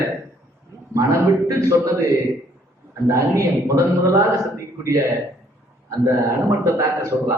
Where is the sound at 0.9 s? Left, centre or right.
Right.